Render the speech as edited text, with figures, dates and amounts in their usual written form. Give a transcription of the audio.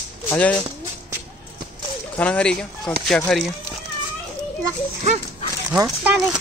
आजा आजा। खाना खा रही है क्या? क्या खा रही है? हाँ।